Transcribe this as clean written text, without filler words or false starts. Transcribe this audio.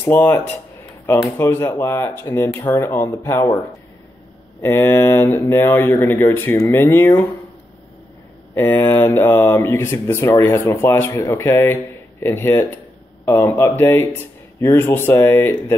Slot, close that latch, and then turn on the power. And now you're going to go to menu, and you can see that this one already has one flash. Hit OK and hit update. Yours will say that